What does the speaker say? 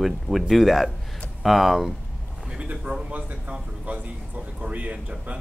Would do that. Maybe the problem was the country, because in Korea and Japan,